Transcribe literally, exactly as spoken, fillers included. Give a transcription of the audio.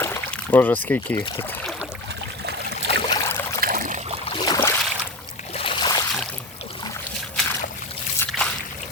Боже, скільки їх тут.